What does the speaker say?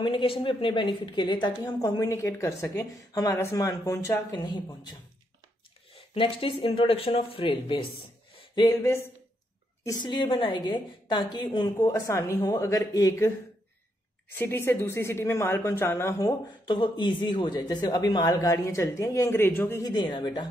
Communication भी अपने benefit के लिए, ताकि हम कम्युनिकेट कर सकें हमारा सामान पहुंचा कि नहीं पहुंचा। Next is introduction of railways. Railways इसलिए बनाए गए ताकि उनको आसानी हो, अगर एक सिटी से दूसरी सिटी में माल पहुंचाना हो तो वो इजी हो जाए। जैसे अभी माल गाड़ियां चलती हैं, ये अंग्रेजों की ही देना बेटा।